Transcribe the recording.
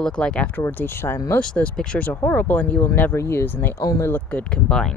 Look like afterwards each time. Most of those pictures are horrible and you will never use, and they only look good combined.